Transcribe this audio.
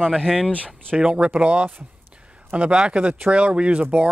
On a hinge so you don't rip it off. On the back of the trailer, we use a bar.